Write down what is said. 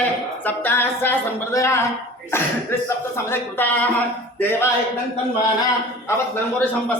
సప్తాస సంప్రదయా త్రిసప్త సమయకృతాః దేవాయజ్ఞం తన్వాన అవద్నం పురుషం.